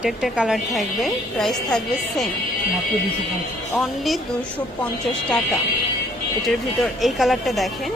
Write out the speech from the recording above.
এটা একটা কালার থাকবে, প্রাইস থাকবে সেম, মাত্র 250। অনলি 250 টাকা। এটার ভিতর এই কালারটা দেখেন।